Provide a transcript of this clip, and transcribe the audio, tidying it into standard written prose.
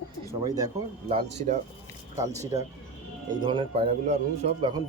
সবাই দেখো, লাল শিরা, কালশিরা, এই ধরনের পায়রাগুলো আমি সব এখন।